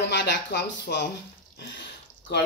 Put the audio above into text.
Aroma that comes from.